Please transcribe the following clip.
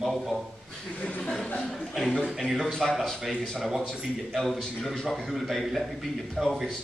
Mobile. And he looks like Las Vegas, and I want to be your Elvis. And you love his rock-a-hula, baby, let me be your pelvis.